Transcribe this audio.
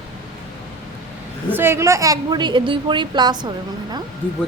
So এগুলো 1 ভরি 2 ভরি প্লাস হবে মনে হয় না? 2 ভরি।